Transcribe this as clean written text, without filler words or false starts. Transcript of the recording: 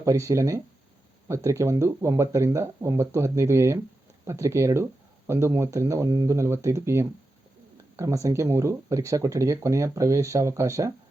ಪರಿಶೀಲನೆ ಪತ್ರಿಕೆ 1 9ರಿಂದ 9:15 AM, ಪತ್ರಿಕೆ 2 1:30ರಿಂದ 1:45 PM. ಕ್ರಮ ಸಂಖ್ಯೆ 3, ಪರೀಕ್ಷಾ ಕೊಠಡಿಗೆ ಕೊನೆಯ ಪ್ರವೇಶಾವಕಾಶ.